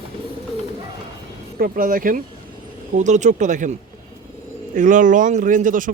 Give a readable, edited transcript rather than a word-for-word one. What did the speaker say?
আপনারা দেখেন কবুতরের চোখটা দেখেন, এগুলো লং রেঞ্জে দর্শক।